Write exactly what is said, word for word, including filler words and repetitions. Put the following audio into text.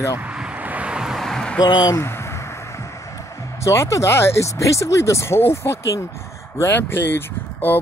You know? But, um, so after that, it's basically this whole fucking rampage of